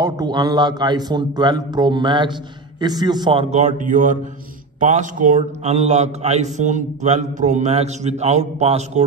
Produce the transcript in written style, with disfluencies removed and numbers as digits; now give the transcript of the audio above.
How to unlock iPhone 12 Pro Max if you forgot your passcode. Unlock iPhone 12 Pro Max without passcode.